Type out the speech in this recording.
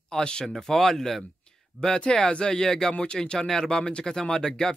አሸንፈዋል። በተያያዘ የጋሞ ጨንቻና የአርባ ምንጭ ከተማ ደጋፊ